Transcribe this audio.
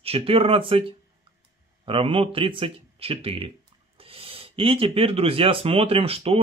14 равно 34. И теперь, друзья, смотрим, что